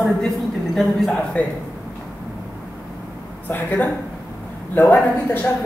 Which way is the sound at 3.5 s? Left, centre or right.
Left.